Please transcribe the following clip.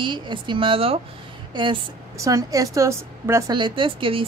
Estimado son estos brazaletes que